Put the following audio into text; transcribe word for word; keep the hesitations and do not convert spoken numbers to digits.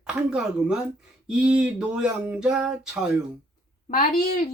한가그만 이 노양자 자용. 마리을.